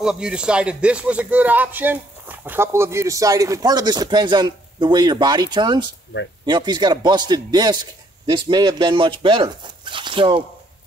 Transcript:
Of you decided this was a good option. A couple of you decided, and part of this depends on the way your body turns. Right. You know, if he's got a busted disc, this may have been much better. So